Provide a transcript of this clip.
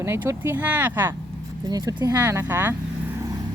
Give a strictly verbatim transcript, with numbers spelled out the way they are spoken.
ในชุดที่ห้าค่ะ อยู่ในชุดที่ห้านะคะ